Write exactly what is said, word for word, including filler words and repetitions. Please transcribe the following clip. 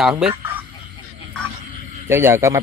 Không biết. Chứ giờ có.